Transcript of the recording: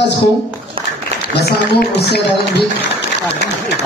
مساء النور أستاذ، أهلا بك.